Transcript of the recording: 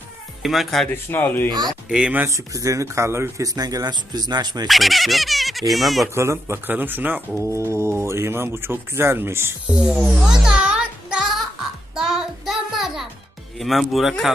Eymen kardeşini alıyor yine. Eymen sürprizlerini, Karlar ülkesinden gelen sürprizini açmaya çalışıyor. Eymen bakalım. Bakalım şuna. Oo, Eymen bu çok güzelmiş. O da. Eymen Buğra.